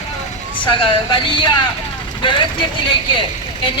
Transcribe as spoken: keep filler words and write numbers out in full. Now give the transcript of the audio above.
സ- വലിയ ബോധ്യത്തിലേക്ക് എന്നെ.